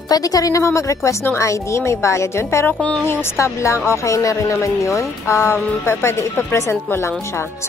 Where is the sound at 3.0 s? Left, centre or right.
Left.